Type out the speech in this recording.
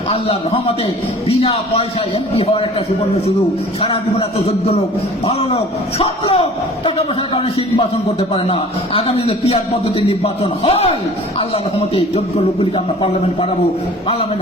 আল্লাহর রহমতে বিনা পয়সায় এমপি হওয়ার একটা সুবর্ণ সুযোগ। সারা জীবন এত যোগ্য লোক, ভালো লোক, সৎ লোক, টাকা পয়সার কারণে সে নির্বাচন করতে পারে না। আগামী যে পিআর পদ্ধতির নির্বাচন হয়, আল্লাহর রহমতে যোগ্য লোকগুলিকে আমরা পার্লামেন্ট পাঠাবো। পার্লামেন্ট।